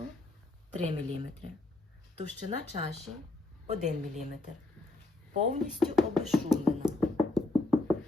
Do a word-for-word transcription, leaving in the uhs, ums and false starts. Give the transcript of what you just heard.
три міліметри. Товщина чаші один міліметр. Повністю обезшумлена.